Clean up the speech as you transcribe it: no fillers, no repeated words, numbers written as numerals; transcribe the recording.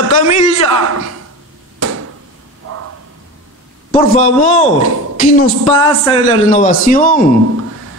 Camilla. Por favor, ¿qué nos pasa en la renovación?